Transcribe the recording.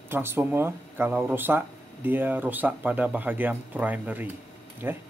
Transformer kalau rosak, dia rosak pada bahagian primary. Okay.